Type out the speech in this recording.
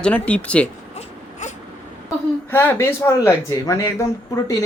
জন্য টিপছে। হ্যাঁ বেশ ভালো লাগছে, মানে একদম পুরো টেনে।